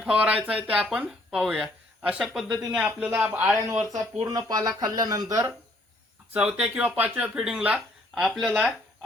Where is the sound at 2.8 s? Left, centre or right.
Right.